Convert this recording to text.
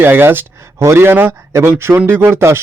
August Haryana এবং চণ্ডীগড় তার।